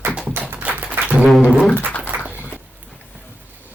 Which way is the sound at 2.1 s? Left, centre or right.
Right.